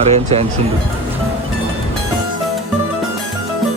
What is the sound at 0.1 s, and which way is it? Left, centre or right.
Speech, centre.